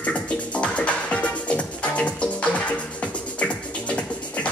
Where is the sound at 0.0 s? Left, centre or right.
Centre.